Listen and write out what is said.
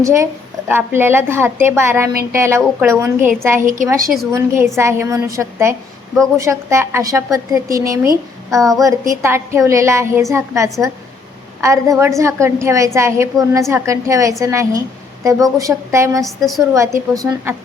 म्हणजे आपल्याला 10 ते 12 मिनटं याला उकळवून घ्यायचं आहे किंवा शिजवून घ्यायचं आहे म्हणू शकताय. बघू शकताय, अशा पद्धतीने मी वरती ताट ठेवलेलं आहे झाकणाचं. अर्धवट झाकण ठेवायचं आहे, पूर्ण झाकण ठेवायचं नाही. तर बघू शकताय, मस्त सुरुवातीपासून.